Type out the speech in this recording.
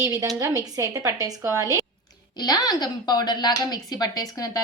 ఈ విధంగా మిక్సీ అయితే పట్టేసుకోవాలి. ఇలా ఇంకా పౌడర్ లాగా మిక్సీ పట్టేసుకున్న.